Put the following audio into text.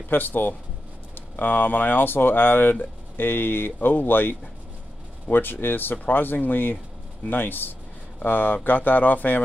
Pistol. And I also added a Olight, which is surprisingly nice. Got that off Amazon.